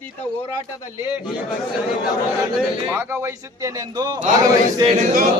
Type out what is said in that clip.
ಹೋರಾಟದಲ್ಲಿ ಭಾಗವಹಿಸುತ್ತೇನೆಂದು.